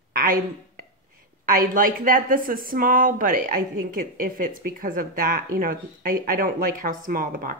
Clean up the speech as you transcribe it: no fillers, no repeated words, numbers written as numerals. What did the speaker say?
I like that this is small, but I think if it's because of that, you know, I don't like how small the box